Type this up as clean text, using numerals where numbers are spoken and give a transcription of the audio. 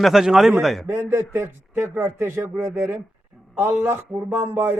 Mesajını alayım mı dayı? Ben de tekrar teşekkür ederim. Allah Kurban Bayramı.